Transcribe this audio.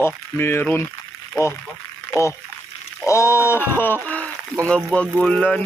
Oh, meron. Oh. Oh. Oh, mga bagulan.